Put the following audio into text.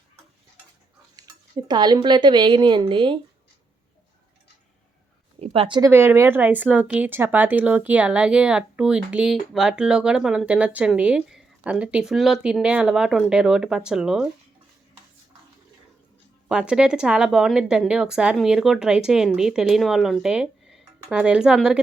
ఈ తాలింపులు అయితే వేగినాయండి. ఈ పచ్చడి వేడి వేడి రైస్లోకి, చపాతీలోకి, అలాగే అట్టు, ఇడ్లీ వాటిల్లో కూడా మనం తినచ్చండి. అంటే టిఫిన్లో తినే అలవాటు ఉంటాయి రోటి పచ్చళ్ళు. పచ్చడి అయితే చాలా బాగుండిద్దండి. ఒకసారి మీరు కూడా ట్రై చేయండి తెలియని వాళ్ళు ఉంటే. నాకు తెలిసి అందరికీ.